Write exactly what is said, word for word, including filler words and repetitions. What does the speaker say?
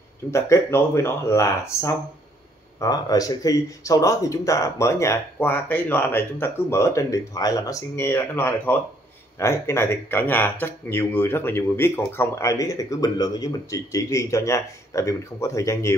Chúng ta kết nối với nó là xong. Đó, rồi sau khi sau đó thì chúng ta mở nhạc qua cái loa này, chúng ta cứ mở trên điện thoại là nó sẽ nghe ra cái loa này thôi. Đấy, cái này thì cả nhà chắc nhiều người, rất là nhiều người biết, còn không ai biết thì cứ bình luận ở dưới mình chỉ, chỉ riêng cho nha, tại vì mình không có thời gian nhiều.